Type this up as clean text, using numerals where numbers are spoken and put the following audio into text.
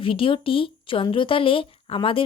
ভিডিওটি চন্দ্রতালে আমাদের।